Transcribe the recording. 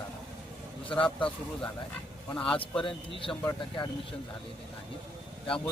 दुसरा हप्ता सुरू झाला आहे, पण आजपर्यंतही 100% ॲडमिशन झालेले नाही. त्यामुळे.